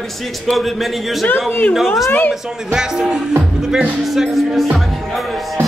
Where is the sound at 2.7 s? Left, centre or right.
Centre.